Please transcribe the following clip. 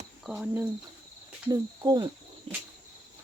ก็นึ่งกุ้ง